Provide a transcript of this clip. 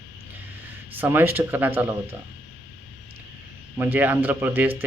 समाविष्ट करण्यात आला होता. म्हणजे आंध्र प्रदेश.